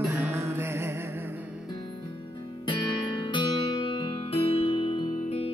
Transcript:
まで。